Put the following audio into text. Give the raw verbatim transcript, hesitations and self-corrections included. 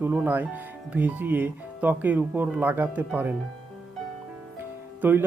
তুলনায় ভিজিয়ে ত্বকের উপর লাগাতে পারেন। তৈল।